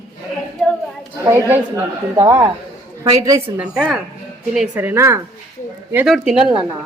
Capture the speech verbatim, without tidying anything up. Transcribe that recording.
Fried rice ఉందంట, తింటావా? Fried rice ఉందంట, తినే, సరేనా? ఏదో ఒకటి తినాలి నాన్న.